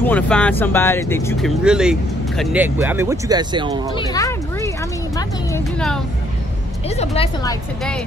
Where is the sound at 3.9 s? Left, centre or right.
Centre.